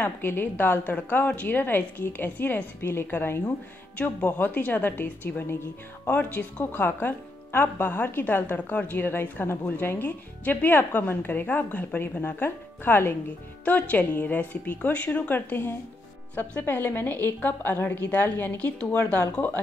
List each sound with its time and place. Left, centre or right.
0.0 s speech: left